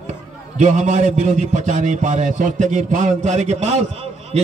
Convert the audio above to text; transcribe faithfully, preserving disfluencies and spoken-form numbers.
जो हमारे विरोधी पचा नहीं पा रहे हैं। सोचते कि इरफान अंसारी के पास ये।